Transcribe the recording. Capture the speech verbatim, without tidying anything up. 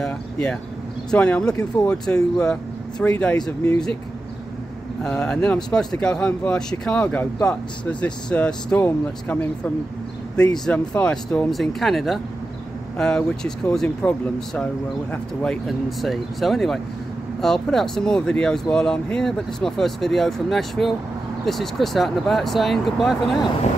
Uh, yeah. So anyhow, I'm looking forward to uh, three days of music. Uh, and then I'm supposed to go home via Chicago, but there's this uh, storm that's coming from these um, firestorms in Canada, uh, which is causing problems, so uh, we'll have to wait and see. So anyway, I'll put out some more videos while I'm here, but this is my first video from Nashville. This is Chris Out and About saying goodbye for now.